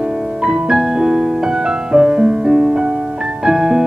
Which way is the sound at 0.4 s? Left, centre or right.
Centre.